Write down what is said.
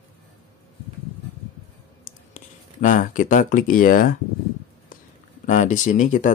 Nah, kita klik iya. Nah, di sini kita